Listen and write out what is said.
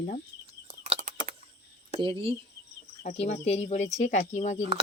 তেরি। কাকিমা তেরি পড়েছে, কাকিমা কিন্তু।